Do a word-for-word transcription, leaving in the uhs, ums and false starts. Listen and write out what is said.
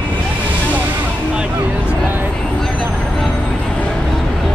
Ideas, right?